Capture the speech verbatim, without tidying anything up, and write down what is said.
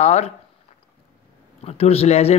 और तुर्स लहजे।